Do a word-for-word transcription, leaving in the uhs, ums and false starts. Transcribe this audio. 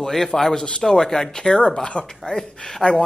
If I was a Stoic, I'd care about, right? I want